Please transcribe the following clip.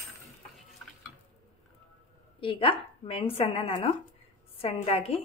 ಈಗ ಮೆಣಸನ್ನು ನಾನು ಸಣ್ಣದಾಗಿ